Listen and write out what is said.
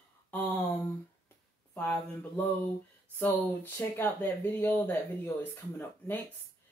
5 and below. So check out that video. That video is coming up next.